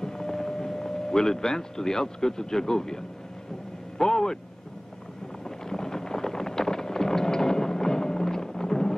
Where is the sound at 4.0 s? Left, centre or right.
Centre.